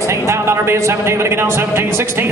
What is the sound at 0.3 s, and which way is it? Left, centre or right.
A man's voice, right.